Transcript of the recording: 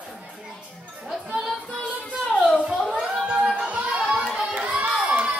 Let's go, let's go, let's go. Pauwi na, pauwi na, pauwi na, pauwi na.